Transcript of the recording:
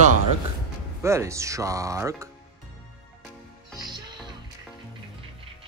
Shark? Where is shark?